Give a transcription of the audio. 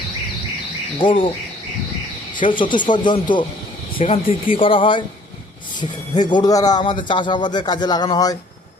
গরু, সেও চতুষ্পদ জন্তু। সেখান থেকে কী করা হয়? সেই গরু দ্বারা আমাদের চাষাবাদের কাজে লাগানো হয়।